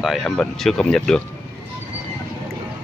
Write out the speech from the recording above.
Tại em vẫn chưa cập nhật được.